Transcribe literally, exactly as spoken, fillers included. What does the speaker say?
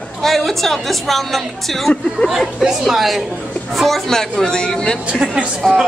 Hey, what's up? This is round number two. This is my fourth mackerel of the evening. Uh,